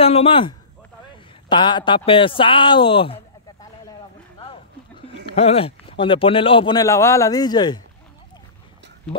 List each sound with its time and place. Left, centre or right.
0.0 s a man's voice: centre
5.0 s speech: centre